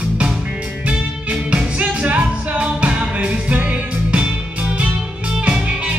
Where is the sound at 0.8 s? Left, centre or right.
Right.